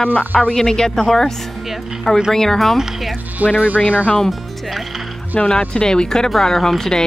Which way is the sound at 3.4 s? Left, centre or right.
Right.